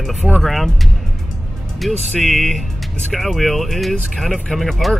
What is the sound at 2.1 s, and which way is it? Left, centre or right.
Speech, centre.